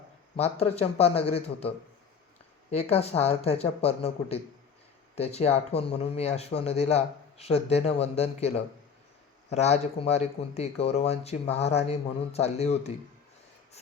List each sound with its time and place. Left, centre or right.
0.3 s speech: left
2.9 s speech: left